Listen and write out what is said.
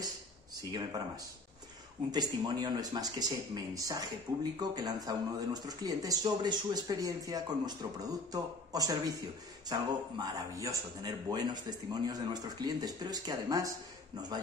Sígueme para más. Un testimonio no es más que ese mensaje público que lanza uno de nuestros clientes sobre su experiencia con nuestro producto o servicio. Es algo maravilloso tener buenos testimonios de nuestros clientes, pero es que además nos va a